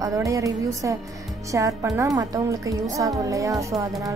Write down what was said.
அதோடைய ரிவ்யூஸை ஷேர் பண்ணால் மற்றவங்களுக்கு யூஸ் ஆகும் இல்லையா? ஸோ அதனால்.